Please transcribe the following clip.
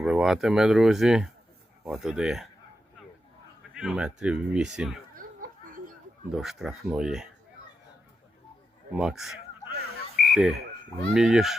Вбиватиме, друзі. Отуди метрів 8 до штрафної. Макс, ти вмієш?